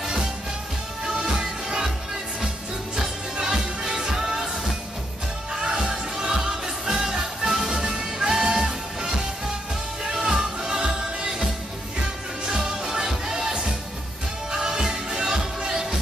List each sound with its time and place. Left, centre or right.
0.0 s music: centre
3.3 s music: right
12.4 s music: right